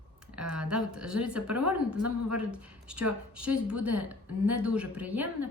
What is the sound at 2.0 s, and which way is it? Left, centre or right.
Speech, right.